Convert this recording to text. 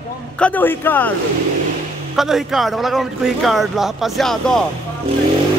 Cadê o Ricardo? Cadê o Ricardo? Vou lá gravar um vídeo com o Ricardo lá, rapaziada, ó.